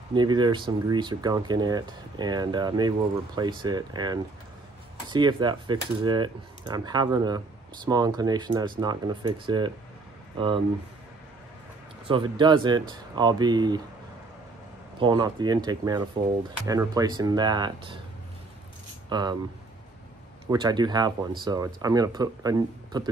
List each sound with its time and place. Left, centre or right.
0.1 s speech: centre
12.1 s speech: centre
15.0 s speech: centre
19.0 s speech: centre
20.4 s speech: centre